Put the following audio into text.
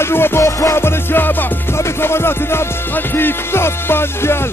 Know about Palmer the Sharma. I become a Nottingham and thief enough man, girl.